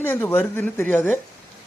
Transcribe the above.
எங்கேருந்து வருதுன்னு தெரியாது.